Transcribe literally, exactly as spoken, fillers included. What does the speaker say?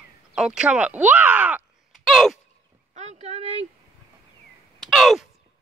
Oh, come on. What? Oof! I'm coming. Oof!